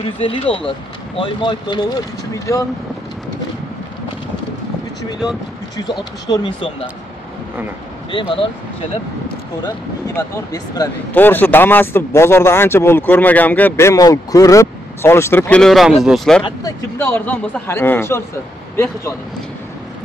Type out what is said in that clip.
150 dollar. Oyma-oy to'lovi 3 million 3 364 ming so'mdan. Ana. Bemalol kelib, ko'rib, 24 без пробег. To'g'risi, Damasni bozorda ancha bo'ldi ko'rmaganimga, bemalol ko'rib, solishtirib kelaveramiz, do'stlar. Hatto kimda arzon bo'lsa, xarid qilishaversin. Bexijolat.